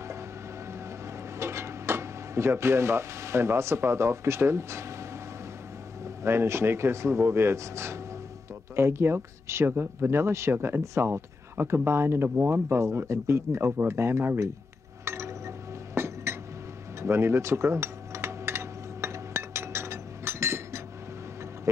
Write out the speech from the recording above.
Ich habe hier ein Wasserbad aufgestellt, einen Schneekessel, wo wir jetzt Egg yolks, sugar, vanilla sugar, and salt are combined in a warm bowl and beaten over a bain-marie. Vanillezucker.